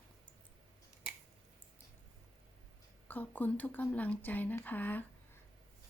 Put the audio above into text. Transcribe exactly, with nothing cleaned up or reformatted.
ขอบคุณทุกกำลังใจนะคะ